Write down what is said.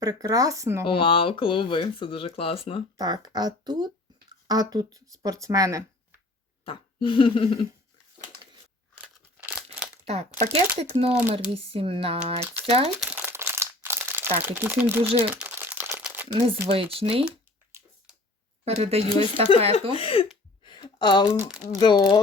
прекрасного. Вау, клуби, це дуже класно. Так, а тут спортсмени. Так. Так, пакетик номер 18. Так, якийсь він дуже незвичний. Передаю естафету.